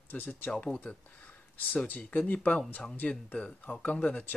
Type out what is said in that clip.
这是脚部的设计，跟一般我们常见的钢弹的脚。